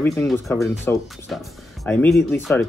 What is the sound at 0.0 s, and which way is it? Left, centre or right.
Speech, centre.